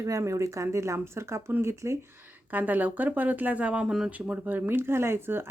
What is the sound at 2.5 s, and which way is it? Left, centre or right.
Speech, right.